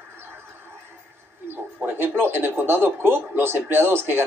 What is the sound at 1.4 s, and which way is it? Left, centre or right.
Speech, right.